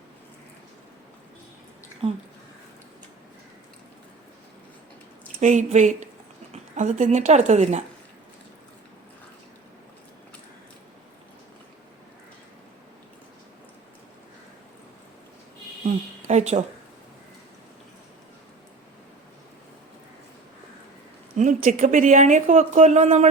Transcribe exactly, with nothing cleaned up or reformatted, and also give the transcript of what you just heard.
Wait wait, അത് തിന്നിട്ട് അടുത്തത് തിന്നാം. ഉം, കഴിച്ചോ. ഇന്ന് ഉച്ചക്ക് ബിരിയാണിയൊക്കെ വെക്കുമല്ലോ നമ്മൾ.